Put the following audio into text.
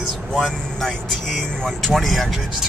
Is 1:19, 1:20 actually, just